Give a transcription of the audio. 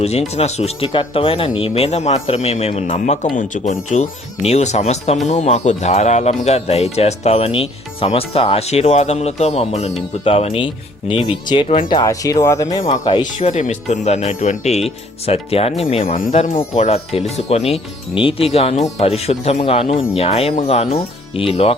సృజించిన సృష్టికర్తవైన నీ మీద మాత్రమే మేము నమ్మకం ఉంచుకొంచు నీవు సమస్తమును మాకు ధారాళంగా దయచేస్తావని, సమస్త ఆశీర్వాదములతో మమ్మల్ని నింపుతావని, నీవిచ్చేటువంటి ఆశీర్వాదమే మాకు ఐశ్వర్యం ఇస్తుందనేటువంటి సత్యాన్ని మేమందరము కూడా తెలుసుకొని నీతిగాను, పరిశుద్ధముగాను, న్యాయముగాను ఈ.